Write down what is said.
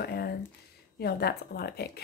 And you know, that's a lot of pink.